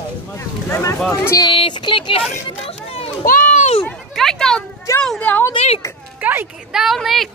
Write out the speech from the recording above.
Cheese, klik. Wow, kijk dan, Joe, daar had ik. Kijk, daar had ik.